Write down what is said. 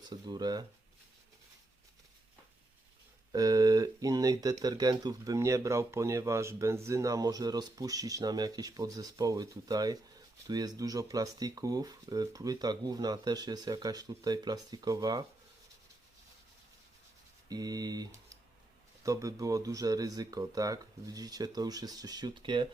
Procedurę. Innych detergentów bym nie brał, ponieważ benzyna może rozpuścić nam jakieś podzespoły tutaj. Tu jest dużo plastików, płyta główna też jest jakaś tutaj plastikowa i to by było duże ryzyko, tak? Widzicie, to już jest czyściutkie.